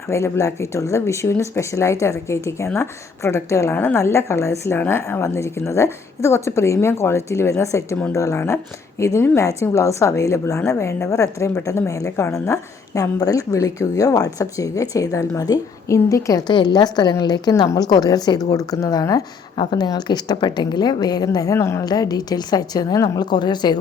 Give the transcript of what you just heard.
Available ആക്കിയിട്ടുള്ളത്. വിഷുവിന് സ്പെഷ്യലായിട്ട് ഇറക്കിയിരിക്കുന്ന പ്രൊഡക്റ്റുകളാണ്. നല്ല കളേഴ്സിലാണ് വന്നിരിക്കുന്നത്. ഇത് കുറച്ച് പ്രീമിയം ക്വാളിറ്റിയിൽ വരുന്ന സെറ്റ് മുണ്ടുകളാണ്. ഇതിന് matching blouse available ആണ്. വേണ്ടവർ എത്രയും പെട്ടെന്ന് മേലെ കാണുന്ന നമ്പറിൽ വിളിക്കുകയോ വാട്സപ്പ് ചെയ്യുകയോ ചെയ്താൽ മതി. ഇന്ത്യക്കകത്ത് എല്ലാ സ്ഥലങ്ങളിലേക്കും നമ്മൾ കൊറിയർ ചെയ്ത് കൊടുക്കുന്നതാണ്. അപ്പോൾ നിങ്ങൾക്ക് ഇഷ്ടപ്പെട്ടെങ്കിൽ വേഗം തന്നെ നിങ്ങളുടെ ഡീറ്റെയിൽസ് അയച്ചു തന്നെ നമ്മൾ കൊറിയർ ചെയ്ത്.